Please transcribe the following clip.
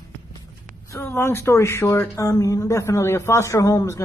So long story short, I mean, definitely a foster home is